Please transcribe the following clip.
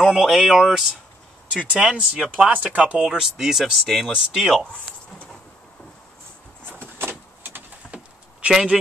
Normal ARs 210s, you have plastic cup holders. These have stainless steel. Changing